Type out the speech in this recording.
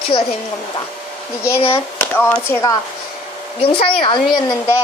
가 되는 겁니다. 근데 얘는 제가 영상엔 안 올렸는데.